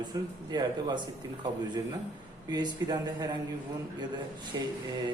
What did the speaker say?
Diğer de bahsettiğim kablo üzerinden. USB'den de herhangi bir WUN ya da şey.